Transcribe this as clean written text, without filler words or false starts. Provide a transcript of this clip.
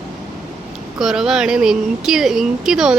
കുറവാണ് എനിക്ക് തോന്നുന്നത്.